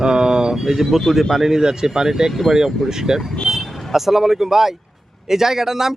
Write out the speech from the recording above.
এই যে বোতল দিয়ে পানি নিয়ে যাচ্ছে, পানিটা একেবারে অপরিষ্কার। আসসালামু আলাইকুম ভাই, এই জায়গাটার নাম?